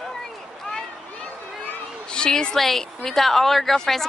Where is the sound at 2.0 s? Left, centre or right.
Centre.